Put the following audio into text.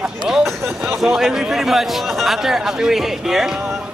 So we pretty much, after we hit here,